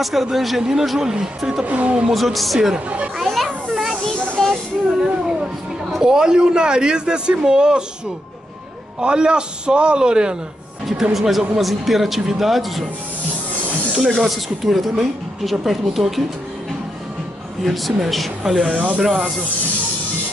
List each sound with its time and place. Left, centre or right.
0.0 s speech: centre
0.6 s speech: centre
1.7 s speech: right
2.1 s speech: centre
3.2 s children playing: centre
4.4 s a sound: centre
6.0 s a man's voice: centre
9.0 s a man's voice: right
10.9 s speech: centre
13.9 s speech: centre
17.6 s speech: centre